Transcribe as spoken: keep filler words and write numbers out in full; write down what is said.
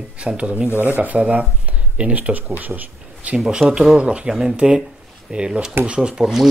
Santo Domingo de la Calzada en estos cursos. Sin vosotros, lógicamente, eh, los cursos, por muy